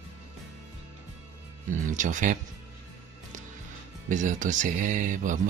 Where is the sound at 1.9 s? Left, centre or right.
Right.